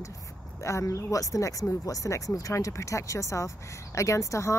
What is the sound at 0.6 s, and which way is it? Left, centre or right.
Speech, left.